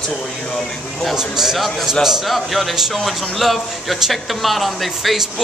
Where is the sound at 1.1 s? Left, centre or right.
Centre.